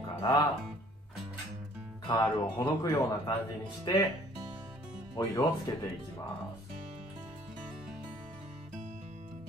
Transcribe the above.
からカールをほどくような感じにしてオイルをつけていきます。